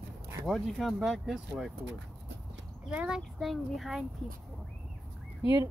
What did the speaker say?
Why'd you come back this way for? Because I like staying behind people. You.